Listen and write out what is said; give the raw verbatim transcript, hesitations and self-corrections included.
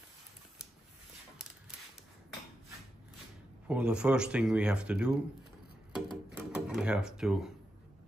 For the first thing we have to do, we have to